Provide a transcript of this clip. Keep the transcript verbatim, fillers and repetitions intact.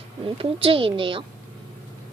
음, 통증이 있네요.